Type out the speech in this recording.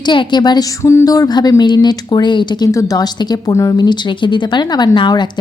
এটা একেবারে সুন্দরভাবে মেরিনেট করে এটা কিন্তু 10 থেকে 15 মিনিট রেখে দিতে পারেন, আবার নাও রাখতে।